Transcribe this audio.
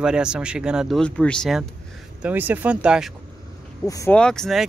Variação chegando a 12%. Então isso é fantástico. O Fox, né,